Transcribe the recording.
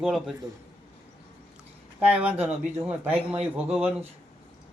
ગોળો ભરી દઉં. કાંઈ વાંધો ન, બીજું હું ભાગમાં એ ભોગવવાનું છે.